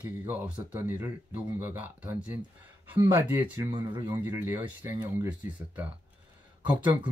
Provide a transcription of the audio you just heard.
계기가 없었던 일을 누군가가 던진 한마디의 질문으로 용기를 내어 실행에 옮길 수 있었다. 걱정.